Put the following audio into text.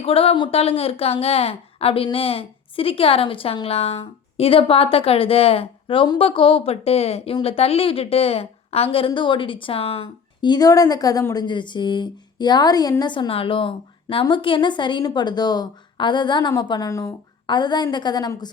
கூடவா முட்டாளுங்க இருக்காங்க அப்படின்னு சிரிக்க ஆரம்பிச்சாங்களாம். இதை பார்த்த கழுதை ரொம்ப கோவப்பட்டு இவங்களை தள்ளி விட்டுட்டு அங்கேருந்து ஓடிடுச்சான். இதோட இந்த கதை முடிஞ்சிருச்சு. யார் என்ன சொன்னாலும் நமக்கு என்ன சரின்னு படுதோ அதை தான் நம்ம பண்ணணும். அதை தான் இந்த கதை நமக்கு.